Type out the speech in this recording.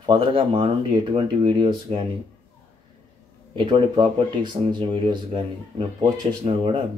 ఫర్దర్గా మా నుండి ఎటువంటి వీడియోస్ కానీ, ఎటువంటి ప్రాపర్టీకి సంబంధించిన వీడియోస్ కానీ మేము పోస్ట్ చేసినా కూడా.